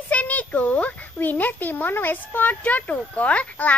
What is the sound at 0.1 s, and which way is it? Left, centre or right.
A child's voice, left.